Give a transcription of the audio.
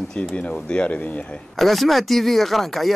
TV-na uu diyaar idin yahay. Agaasimaha TV-ga qaranka ayaa.